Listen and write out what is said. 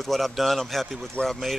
With what I've done. I'm happy with where I've made